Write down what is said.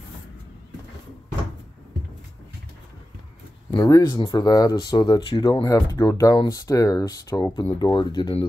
And the reason for that is so that you don't have to go downstairs to open the door to get into